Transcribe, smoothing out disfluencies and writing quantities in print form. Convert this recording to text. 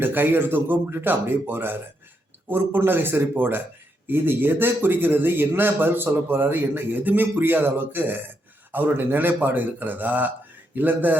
கையெடுத்து கும்பிட்டுட்டு அப்படியே போகிறாரு ஒரு புன்னகை சிரிப்போட. இது எதை குறிக்கிறது, என்ன பதில் சொல்ல போகிறாரு, என்ன எதுவுமே புரியாத அளவுக்கு அவருடைய நிலைப்பாடு இருக்கிறதா, இல்லை இந்த